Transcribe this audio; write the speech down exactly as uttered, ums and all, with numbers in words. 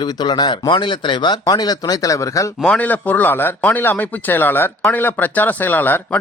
தெரிவித்துள்ளனர். மாநில தலைவர், மாநில துணைத் தலைவர்கள், மாநில பொருளாளர், மாநில அமைப்பு செயலாளர், மாநில பிரச்சார செயலாளர்.